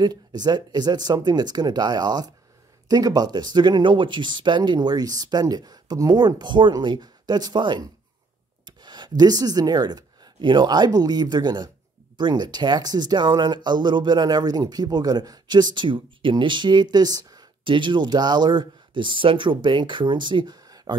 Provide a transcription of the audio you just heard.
Is that something that's going to die off? Think about this. They're going to know what you spend and where you spend it. But more importantly, that's fine. This is the narrative. You know, I believe they're going to bring the taxes down on a little bit on everything. People are going to, just to initiate this digital dollar, this central bank currency,